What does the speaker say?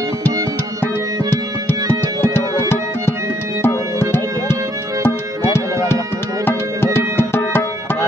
(no speech)